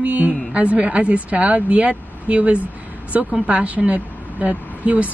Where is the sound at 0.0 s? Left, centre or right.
Right.